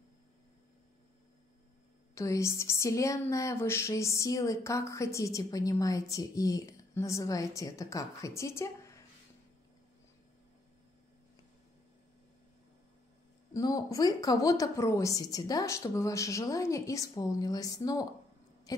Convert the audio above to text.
То есть Вселенная, высшие силы, как хотите, понимаете и называйте это как хотите. Но вы кого-то просите, да, чтобы ваше желание исполнилось. Но